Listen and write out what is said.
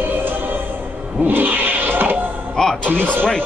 Ooh. Ah, 2D sprite.